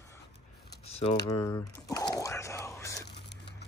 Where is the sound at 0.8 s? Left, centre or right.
Centre.